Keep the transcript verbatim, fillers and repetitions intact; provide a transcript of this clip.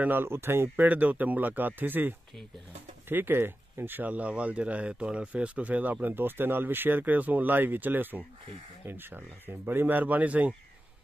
नाल उत्थे ही पेड़ दे उत्ते मुलाकात थी सी। ठीक है। ठीक है, इंशाअल्लाह वाल जरा है तो face to face अपने दोस्तें नाल भी शेयर करेसूं, लाइव भी चलेसूं। ठीक है। इंशाअल्लाह बड़ी मेहरबानी सही।